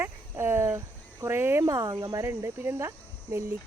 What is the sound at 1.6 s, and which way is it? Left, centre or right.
Speech, right.